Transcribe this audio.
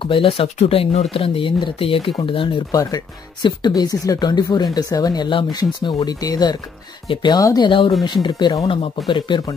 பதிலாக சப்ஸ்டியூட்டாக இன்னொருத்தர் அந்த இயந்திரத்தை இயக்கி கொண்டு தான் இருப்பார்கள். ஷிஃப்ட் பேசிஸில் 24x7 எல்லா மிஷின்ஸுமே ஓடிட்டே தான் இருக்குது. எப்பயாவது ஏதாவது ஒரு மிஷின் ரிப்பேர் ஆகும், நம்ம அப்பப்போ ரிப்பேர்.